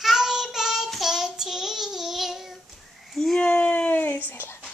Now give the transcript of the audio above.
Happy birthday to you. Yay! Say.